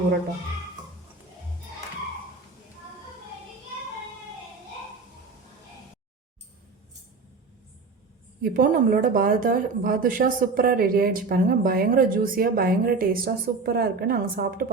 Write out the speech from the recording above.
ஊறட்டும். இப்போது நம்மளோட பாதுஷா சூப்பராக ரெடி ஆகிடுச்சு பாருங்கள். பயங்கர ஜூஸியாக பயங்கர டேஸ்ட்டாக சூப்பராக இருக்குது. நாங்கள் சாப்பிட்டு.